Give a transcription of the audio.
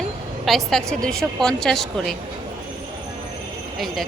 Price থাকছে 250 করে। এই।